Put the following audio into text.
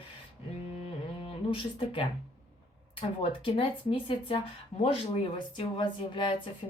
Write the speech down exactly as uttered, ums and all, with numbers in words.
м, ну, щось таке. Вот. Кінець місяця можливості у вас з'являються.